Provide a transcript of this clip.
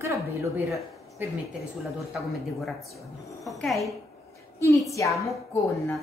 A velo per mettere sulla torta come decorazione, ok? Iniziamo con